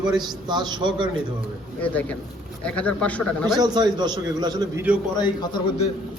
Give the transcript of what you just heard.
তার সহকারে নিতে হবে। এই দেখেন, 1500 টাকা না ভাই? বিশাল সাইজ দর্শক, এগুলো আসলে ভিডিও করা এই খাতার মধ্যে।